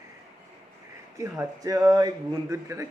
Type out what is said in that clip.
কি হচ্ছে এই গুন্দুরটা?